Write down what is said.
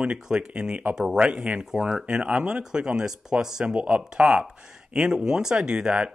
Going to click in the upper right hand corner, and I'm going to click on this plus symbol up top. And once I do that,